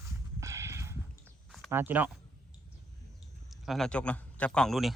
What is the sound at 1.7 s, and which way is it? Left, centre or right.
Speech, centre.